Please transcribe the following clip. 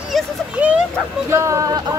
Yesus, ih, Ya.